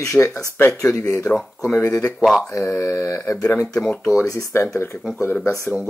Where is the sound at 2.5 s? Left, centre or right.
Left.